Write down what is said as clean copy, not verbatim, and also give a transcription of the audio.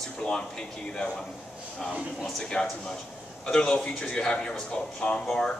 Super long pinky, that one won't stick out too much. Other little features you have in here was called a palm bar.